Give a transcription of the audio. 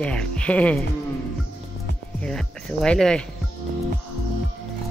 แจก นี่ละสวยเลย